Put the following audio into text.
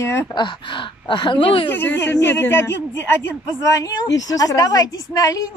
Ну, 9, 9, 1, 1 позвонил, и все оставайтесь на линии.